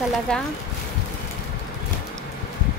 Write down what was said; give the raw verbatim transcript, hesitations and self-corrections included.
लगा।